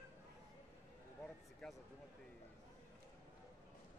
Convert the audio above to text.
Умората си каза думата и.